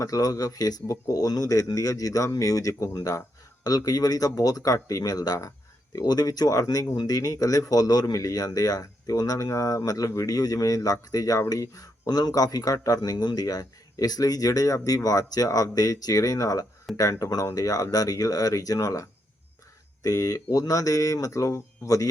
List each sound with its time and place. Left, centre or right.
0.0 s speech: left